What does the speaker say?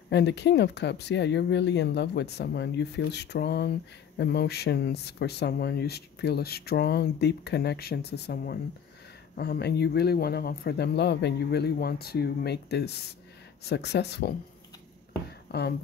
And the King of Cups, yeah, you're really in love with someone. You feel strong emotions for someone. You feel a strong, deep connection to someone. And you really want to offer them love, and you really want to make this successful.